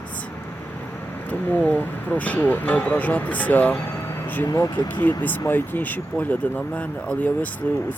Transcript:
Тому прошу не ображатися жінок, які десь мають інші погляди на мене, але я висловив.